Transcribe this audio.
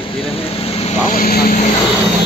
दे रहे हैं बावन खान।